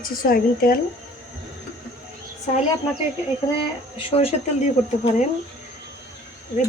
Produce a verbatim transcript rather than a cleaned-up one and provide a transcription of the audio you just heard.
Soybean তেল। চাইলে আপনাকে এখানে সরিষার তেল দিয়ে করতে পারেন।